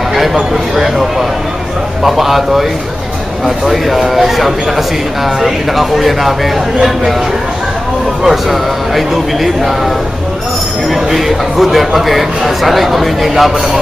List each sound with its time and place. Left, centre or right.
0.1 s speech: centre
2.0 s speech: centre
8.2 s speech: centre
10.9 s speech: centre